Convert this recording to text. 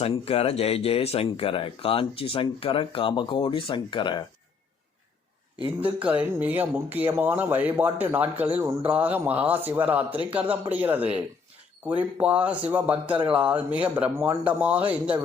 சங்கர ஜெய ஜெய சங்கர, காஞ்சி சங்கர, காமகோடி சங்கர. இந்துக்களின் மிக முக்கியமான வழிபாட்டு நாட்களில் ஒன்றாக மகா சிவராத்திரி கருதப்படுகிறது. குறிப்பாக சிவ பக்தர்களால் மிக பிரம்மாண்டமாக இந்த